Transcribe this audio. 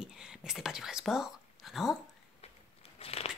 Mais ce n'est pas du vrai sport, non, non.